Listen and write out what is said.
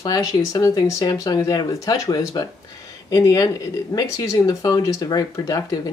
Flashy as some of the things Samsung has added with TouchWiz, but in the end, it makes using the phone just a very productive and